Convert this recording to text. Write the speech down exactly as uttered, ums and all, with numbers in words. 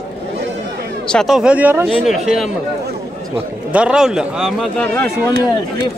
شعطاو في هذه الراس؟ اثنين وعشرين مرة. تبارك الله. ضرة ولا؟ آه ما ضراش وأنا الحليب.